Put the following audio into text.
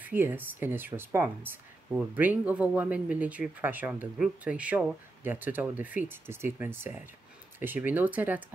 Fierce in its response. We will bring overwhelming military pressure on the group to ensure their total defeat, the statement said. It should be noted that